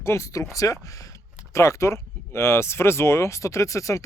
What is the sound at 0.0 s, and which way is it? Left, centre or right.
Speech, left.